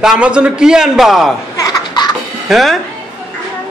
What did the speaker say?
তা আমার জন্য কি আনবা? হ্যাঁ?